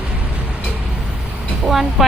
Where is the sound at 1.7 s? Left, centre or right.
Centre.